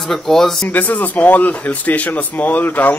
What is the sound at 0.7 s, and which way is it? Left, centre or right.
Speech, left.